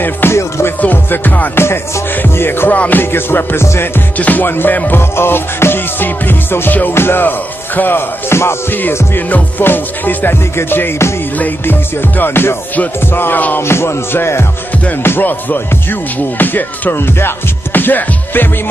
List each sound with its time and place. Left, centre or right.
0.0 s music: left
0.7 s music: left
4.2 s music: left
5.1 s music: left
8.3 s music: left
9.3 s music: left
11.3 s music: left
13.6 s music: left
15.0 s music: left